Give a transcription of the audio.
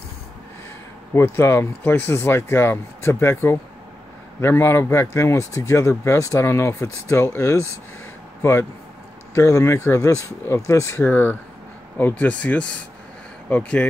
With places like Tobeco, their motto back then was "Together Best." I don't know if it still is, but they're the maker of this here Odysseus. Okay.